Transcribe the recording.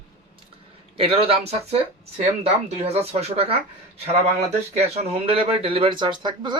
এটারও দাম থাকছে সেম দাম 2600 টাকা। সারা Bangladesh cash on home delivery, delivery charge থাকবে।